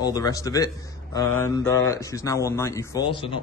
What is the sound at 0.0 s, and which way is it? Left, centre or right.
Speech, centre.